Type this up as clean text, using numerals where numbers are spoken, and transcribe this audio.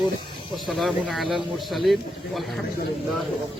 ওয়া সালামুন আলাল মুরসালিন ওয়ালহামদুলিল্লাহি।